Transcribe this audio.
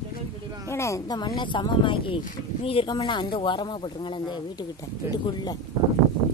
ஏன்னா இந்த மண்ணை சமமாக்கி மீதி இருக்க மண்ணை அந்த ஓரமாக போட்டுருங்களேன், அந்த வீட்டுக்கிட்ட வீட்டுக்குள்ளே.